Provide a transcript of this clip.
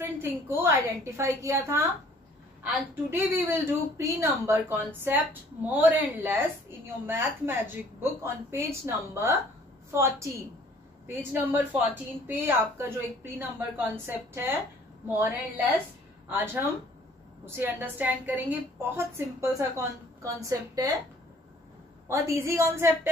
Thing को identify किया था। And today we will do pre number concept more and less in your math magic book on page number 14। Page number 14 पे आपका जो एक pre number concept है more and less, आज हम उसे अंडरस्टैंड करेंगे। बहुत सिंपल सा कॉन्सेप्ट है, बहुत इजी कॉन्सेप्ट।